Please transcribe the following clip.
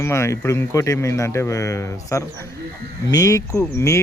ఇప్పుడు ఇంకోటి ఏమైందంటే సార్, మీకు మీ.